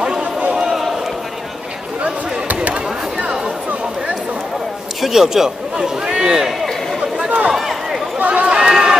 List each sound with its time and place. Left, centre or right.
0.2 s run: right
0.6 s basketball bounce: centre
3.2 s a sound: right
5.0 s a man's voice: centre
7.2 s run: right
7.5 s run: centre
8.2 s run: right
8.5 s run: centre